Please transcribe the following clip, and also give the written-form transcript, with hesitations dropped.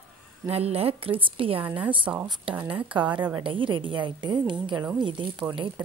நல்ல கிறிஸ்பியான சாஃப்டான கார வடை ரெடி ஆகிட்டு. நீங்களும் இதே போல்.